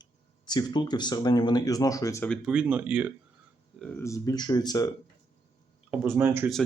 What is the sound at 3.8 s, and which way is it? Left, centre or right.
Speech, centre.